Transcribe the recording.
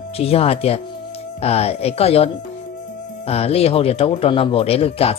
Tsis yog hais tias es koj yuav lij hauj lwm rau ub rau no npaum dev lwj kam.